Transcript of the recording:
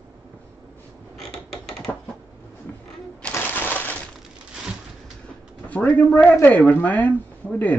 Friggin' Brad Davis, man. We did.